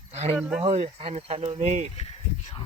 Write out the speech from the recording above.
પાણી બહુ સાનું સાનું નહીં.